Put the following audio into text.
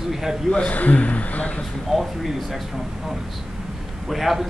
We have USB connections from all three of these external components. What happens